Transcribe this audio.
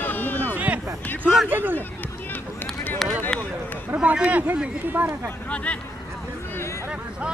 ये बनाओ शुभम चेंज हो ले। अरे बाकी भी खेल कितनी बार है।